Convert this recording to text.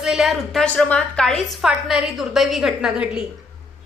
असलेल्या वृद्धाश्रमात काळीज फाटणारी दुर्दैवी घटना घडली.